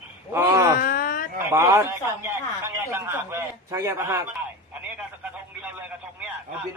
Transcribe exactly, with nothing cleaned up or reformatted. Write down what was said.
อ๋อ ปาด สองค่ะ ช่างแยกต่างหากเลย ช่างแยกต่างหาก อันนี้กระทงเดียวเลยกระทงเนี้ย เอาปิด